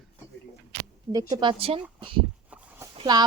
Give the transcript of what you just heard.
দেখতে পাচ্ছেন।